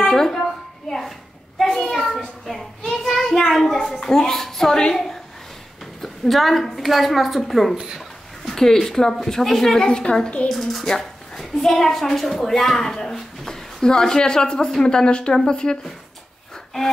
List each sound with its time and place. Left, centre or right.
0.0 s a sound: centre
1.6 s a child's voice: centre
10.5 s a woman's voice: centre; by 15.8 s left